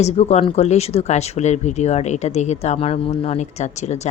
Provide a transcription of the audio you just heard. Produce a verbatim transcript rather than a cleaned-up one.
Facebook on করলেই শুধু কাশফুলের video, আর এটা দেখে তো আমার মন অনেক চাচ্ছিল যে।